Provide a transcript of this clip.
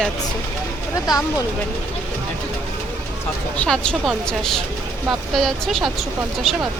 যাচ্ছে। ওটার দাম বলবেন? 750। বাপ্তা যাচ্ছে 750-এ মাত্র।